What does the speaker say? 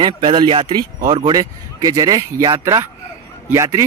पैदल यात्री और घोड़े के जरिए यात्री।